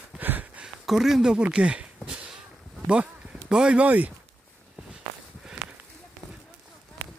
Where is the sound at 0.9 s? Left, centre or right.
Centre.